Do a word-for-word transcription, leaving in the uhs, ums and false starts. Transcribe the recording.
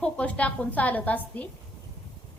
Focus टाकून चालत असती.